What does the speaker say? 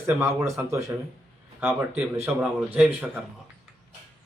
మాకు కూడా సంతోషమే. కాబట్టి విశ్వబ్రాహ్మణులు జై విశ్వకర్మ.